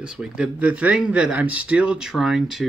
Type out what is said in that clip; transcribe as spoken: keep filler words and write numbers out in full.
This week. The, the thing that I'm still trying to